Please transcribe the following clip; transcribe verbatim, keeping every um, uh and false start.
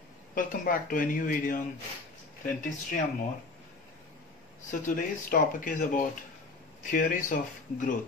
Welcome back to a new video on dentistry and more. So today's topic is about theories of growth.